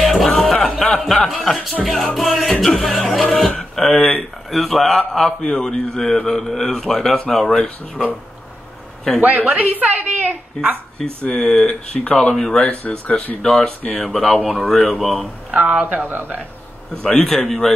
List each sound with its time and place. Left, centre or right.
0.0 s music: centre
1.0 s speech: centre
3.9 s speech: left
4.5 s speech: centre
9.2 s a woman's voice: right
11.2 s speech: centre
12.6 s speech: left
13.4 s speech: centre
13.7 s speech: left
14.0 s speech: centre
15.5 s a woman's voice: right
16.9 s speech: centre